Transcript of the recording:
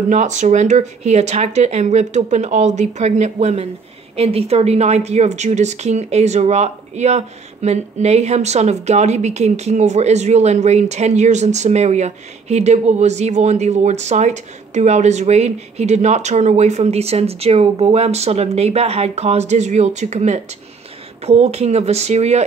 Not surrender, he attacked it and ripped open all the pregnant women. In the 39th year of Judah's king Azariah, Menahem son of Gadi became king over Israel and reigned 10 years in Samaria. He did what was evil in the Lord's sight. Throughout his reign, he did not turn away from the sins Jeroboam son of Nebat had caused Israel to commit. Pul, king of Assyria,